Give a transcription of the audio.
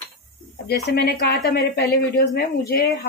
अब जैसे मैंने कहा था मेरे पहले वीडियोस में, मुझे